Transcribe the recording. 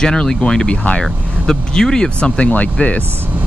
Generally going to be higher. The beauty of something like this